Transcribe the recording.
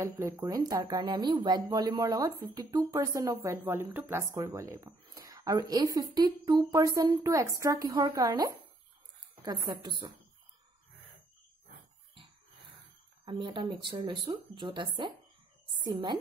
Calculate কৰিম। তাৰ কাৰণে আমি ৱেট ভলিউমৰ লগত 52% অফ ৱেট ভলিউমটো প্লাছ কৰিব লাগিব। আৰু এই 52%টো এক্সট্ৰা কিহৰ কাৰণে, কনচেপ্টটো চোৱা। আমি এটা মিক্সাৰ লৈছোঁ য'ত আছে চিমেণ্ট।